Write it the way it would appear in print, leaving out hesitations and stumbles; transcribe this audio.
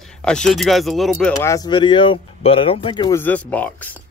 I showed you guys a little bit last video, but I don't think it was this box.